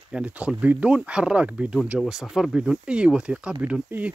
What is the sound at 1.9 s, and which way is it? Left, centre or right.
Speech, centre.